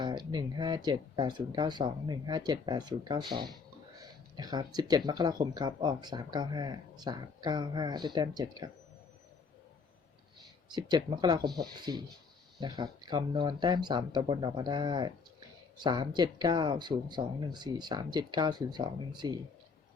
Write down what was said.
1578092 1578092 นะครับ 17 มกราคมครับ ออก 395 395 ได้แต้ม 7 ครับ 17 มกราคม 64 นะครับ คำนวณแต้ม 3 ตัวบนออกมาได้ 3790214 3790214